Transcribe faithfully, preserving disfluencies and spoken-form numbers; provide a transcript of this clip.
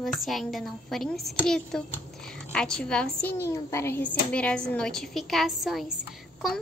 Você ainda não for inscrito, ativar o sininho para receber as notificações.